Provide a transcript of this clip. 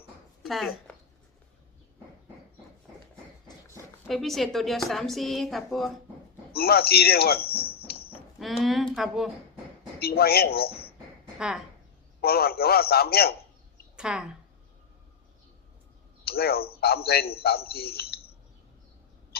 ค่ะ เลขพิเศษตัวเดียว 34 ค่ะปู่ มันมาสี่เด้งวด ค่ะปู่ สี่มาแฮงเนี่ย ค่ะ พอหันก็ว่าสามแฮง ค่ะ แล้วสามใส่นี่ 34